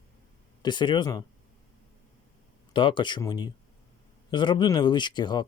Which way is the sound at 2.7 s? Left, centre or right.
Centre.